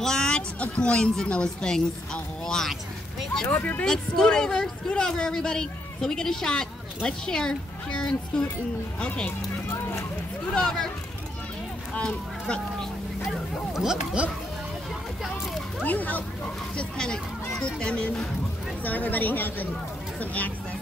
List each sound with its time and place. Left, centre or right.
0.0 s a woman's voice: centre
3.4 s speech: left
3.8 s speech: centre
10.5 s speech: centre
11.9 s speech: centre
13.3 s a sound: centre
15.8 s speech: left
16.7 s speech: centre
18.9 s speech: left